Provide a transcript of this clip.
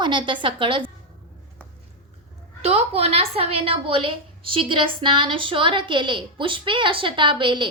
म्हणत सकळ. तो कोणासवे न बोले, शीघ्र स्नान शौर केले, पुष्पे अक्षता बेले.